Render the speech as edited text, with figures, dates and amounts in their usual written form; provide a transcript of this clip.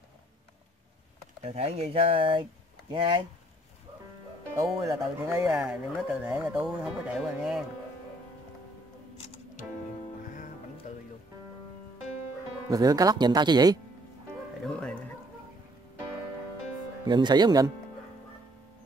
Từ thiện gì sao chị hai? Tôi là từ thiện y à, đừng nói từ thiện là tôi không có chịu à nghe. À, bánh tươi luôn. Mà tự cá lóc nhìn tao chứ vậy? Đúng rồi. Nhìn sĩ không nhìn?